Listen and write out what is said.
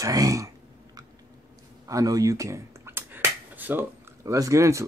Dang. I know you can. So let's get into it.